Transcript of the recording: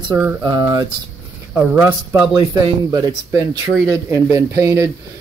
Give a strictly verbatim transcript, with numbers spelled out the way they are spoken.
Uh, it's a rust bubbly thing, but it's been treated and been painted.